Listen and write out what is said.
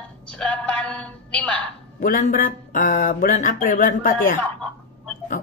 85. Bulan berapa? Bulan April, bulan 4 ya?